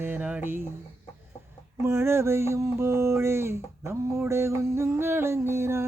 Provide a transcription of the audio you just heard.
നാടി മഴ പെയ്യുമ്പോഴേ നമ്മുടെ കുഞ്ഞുങ്ങളെങ്ങനാ.